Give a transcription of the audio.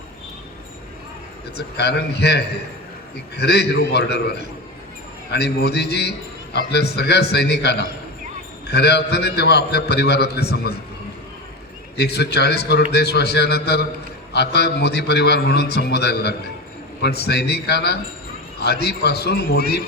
याचं कारण हे आहे की खरे हिरो बॉर्डरवर आहे आणि मोदीजी आपल्या सगळ्या सैनिकांना खऱ्या अर्थाने तेव्हा आपल्या परिवारातले समजत. 140 करोड देशवासियांना तर आता मोदी परिवार म्हणून संबोधायला लागले, पण सैनिकांना आधीपासून मोदी.